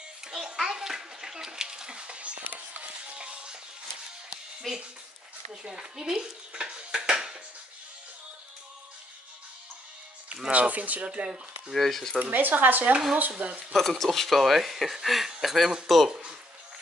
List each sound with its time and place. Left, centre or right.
0.6 s bathtub: centre
2.4 s a sound: right
3.2 s music: right
4.7 s speech: centre
5.5 s dishes: centre
10.5 s speech: right
11.7 s speech: centre
12.2 s speech: right
13.7 s speech: centre
16.1 s speech: centre